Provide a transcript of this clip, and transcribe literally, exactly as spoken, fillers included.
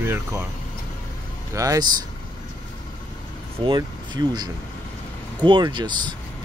Rare car. Guys, Ford Fusion. Gorgeous.